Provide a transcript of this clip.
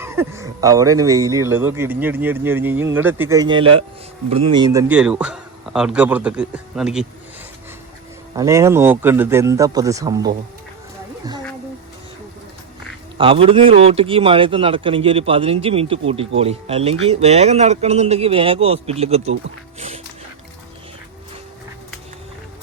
അവിടെയാണ് വെയിലുള്ളത്. ഇതൊക്കെ ഇടിഞ്ഞിടിഞ്ഞിടിഞ്ഞിടിഞ്ഞ് ഇനി ഇങ്ങോട്ട് എത്തിക്കഴിഞ്ഞാൽ ഇവിടുന്ന് നീന്തേണ്ടി വരും അവിടേക്കപ്പുറത്തേക്ക്. നടക്കി അനേകം നോക്കുന്നുണ്ട്, ഇത് എന്താ ഇത് സംഭവം. അവിടുന്ന് ഈ റോട്ടിക്ക് ഈ മഴയത്ത് നടക്കണമെങ്കിൽ ഒരു 15 മിനിറ്റ് കൂട്ടിക്കോളി. അല്ലെങ്കിൽ വേഗം നടക്കണമെന്നുണ്ടെങ്കിൽ വേഗം ഹോസ്പിറ്റലിലേക്ക് എത്തും.